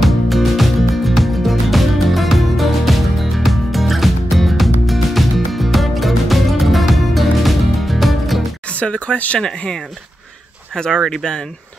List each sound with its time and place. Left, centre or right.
0.0 s music: centre
8.7 s speech: centre